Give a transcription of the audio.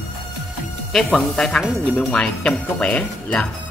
Cái phần tay thắng nhìn bên ngoài trông có vẻ là.